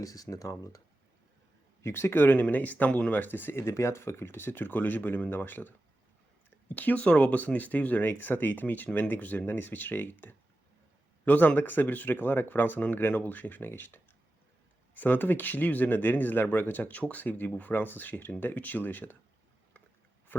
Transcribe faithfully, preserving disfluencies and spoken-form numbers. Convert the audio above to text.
Lisesi'nde tamamladı. Yüksek öğrenimine İstanbul Üniversitesi Edebiyat Fakültesi Türkoloji bölümünde başladı. İki yıl sonra babasının isteği üzerine iktisat eğitimi için Venedik üzerinden İsviçre'ye gitti. Lozan'da kısa bir süre kalarak Fransa'nın Grenoble şehrine geçti. Sanatı ve kişiliği üzerine derin izler bırakacak çok sevdiği bu Fransız şehrinde üç yıl yaşadı.